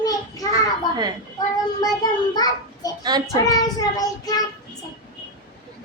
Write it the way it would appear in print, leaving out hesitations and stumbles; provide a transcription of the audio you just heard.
খাবার। হ্যাঁ। গরম বাদাম বাজছে। আচ্ছা। ওরা সবাই খাচ্ছে।